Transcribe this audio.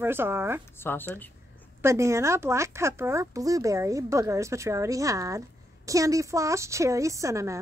Are sausage, banana, black pepper, blueberry, boogers, which we already had, candyfloss, cherry, cinnamon.